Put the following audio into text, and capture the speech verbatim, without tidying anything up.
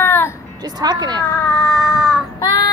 Just talking it.